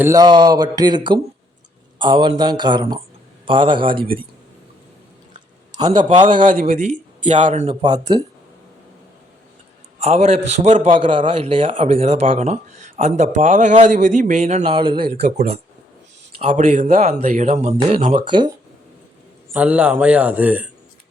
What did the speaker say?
எல்லாவற்றிற்கும் அவன்தான் காரணம், பாதகாதிபதி. அந்த பாதகாதிபதி யாருன்னு பார்த்து அவரை சுபர் பார்க்குறாரா இல்லையா அப்படிங்கிறத பார்க்கணும். அந்த பாதகாதிபதி மெயினாக 4ல் இருக்கக்கூடாது. அப்படி இருந்தால் அந்த இடம் வந்து நமக்கு நல்லா அமையாது.